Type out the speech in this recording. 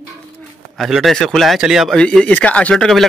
Isolator इसका खुला है। चलिए अब इसका आइसोलेटर का भी।